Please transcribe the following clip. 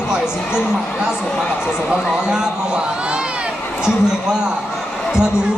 ปล่อยซิงเกิลใหม่ล่าสุดมาแบบสดๆร้อนๆเลยครับเมื่อวานนะ ชื่อเพลงว่าถ้ารู้